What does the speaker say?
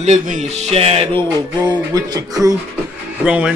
Live in your shadow or roll with your crew. Growing.